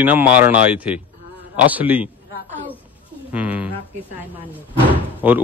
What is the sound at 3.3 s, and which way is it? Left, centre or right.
Speech, centre.